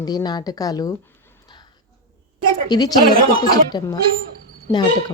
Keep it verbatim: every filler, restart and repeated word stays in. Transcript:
నాటకాలు. ఇది చిల్లరకొట్టు చిట్టమ్మ నాటకం.